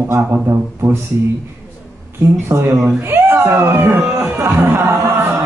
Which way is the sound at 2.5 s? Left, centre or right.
Right.